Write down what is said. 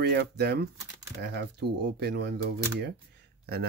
Three of them. I have two open ones over here, and